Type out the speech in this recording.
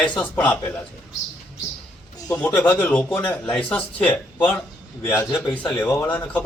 Licence પણ આપેલા છે. તો મોટે ભાગે લોકોને લાયસન્સ છે, પણ વ્યાજે પૈસા લેવાવાળાને ખબર.